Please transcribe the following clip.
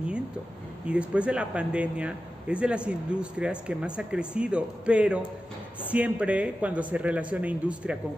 Y después de la pandemia es de las industrias que más ha crecido, pero siempre cuando se relaciona industria con